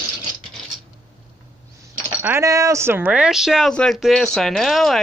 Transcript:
I know, some rare shells like this. I know.